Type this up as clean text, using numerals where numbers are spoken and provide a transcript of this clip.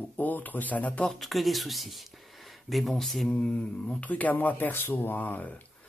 Ou autre, ça n'apporte que des soucis. Mais bon, c'est mon truc à moi perso, hein.